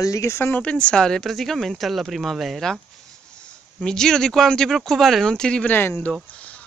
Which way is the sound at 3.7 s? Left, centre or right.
Centre.